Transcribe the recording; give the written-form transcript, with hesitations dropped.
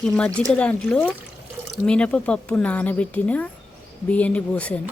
ఈ మజ్జిగ దాంట్లో మినపపప్పు నానబెట్టిన బియ్యాన్ని పోసాను.